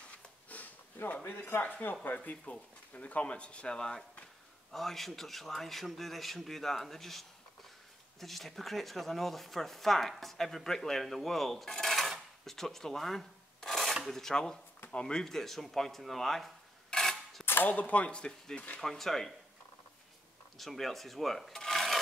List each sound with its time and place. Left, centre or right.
0.5 s a sound: left
1.1 s speech: left
2.5 s speech: left
4.6 s speech: centre
12.4 s filing: centre
14.0 s speech: centre
16.9 s a sound: centre
17.6 s speech: left
18.8 s speech: centre
20.5 s speech: centre